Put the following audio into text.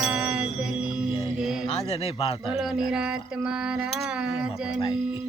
મહારાજની જય. આજે નહીં ભાળતા. બોલો નિરાત મહારાજની.